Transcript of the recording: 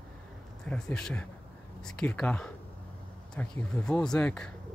Teraz jeszcze z kilka takich wywózek.